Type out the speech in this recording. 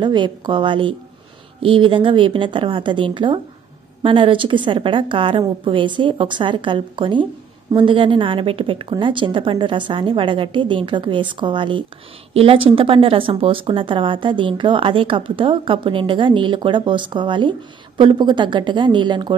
వేపుకోవాలి. ఈ విధంగా వేపిన తర్వాత దీంట్లో మన రుచికి సరిపడా కారం, ఉప్పు వేసి ఒకసారి కలుపుకొని ముందుగానే నానబెట్టి పెట్టుకున్న చింతపండు రసాన్ని వడగట్టి దీంట్లోకి వేసుకోవాలి. ఇలా చింతపండు రసం పోసుకున్న తర్వాత దీంట్లో అదే కప్పుతో కప్పు నిండుగా నీళ్లు కూడా పోసుకోవాలి. పులుపుకు తగ్గట్టుగా నీళ్ళను కూడా.